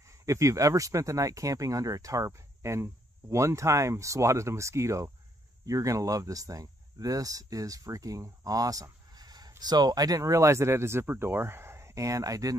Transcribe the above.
If you've ever spent the night camping under a tarp and one time swatted a mosquito, you're gonna love this thing. This is freaking awesome. So I didn't realize it had a zipper door, and I didn't